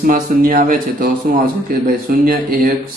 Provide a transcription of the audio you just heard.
માં શૂન્ય આવે છે તો શું આવશે કે ભાઈ 0 1.